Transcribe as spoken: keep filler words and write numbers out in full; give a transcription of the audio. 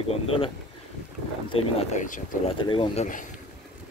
Gondolă. Am terminat aici tot la telegondolă.